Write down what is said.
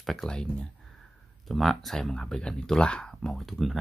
Aspek lainnya. Cuma saya mengabaikan itulah, mau itu.